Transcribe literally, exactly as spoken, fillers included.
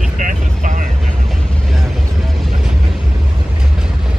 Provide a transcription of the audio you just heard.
Dispatch is fire now. Yeah, that's right.